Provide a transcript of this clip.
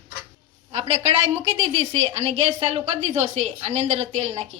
આપણે કડાઈ મૂકી દીધી છે અને ગેસ ચાલુ કરી દીધો છે. આની અંદર તેલ નાખી.